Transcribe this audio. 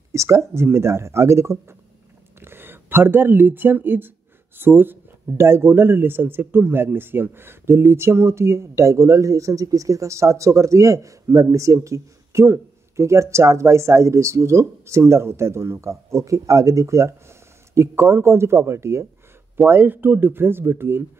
इसका जिम्मेदार है। आगे देखो, further lithium is shows diagonal relationship to magnesium. जो लिथियम होती है डायगोनल रिलेशनशिप किसके साथ शो करती है, मैग्नीशियम की। क्यों? क्योंकि यार charge by size ratio जो सिमिलर होता है दोनों का। ओके, आगे देखो यार, ये कौन कौन सी प्रॉपर्टी है, point to difference between.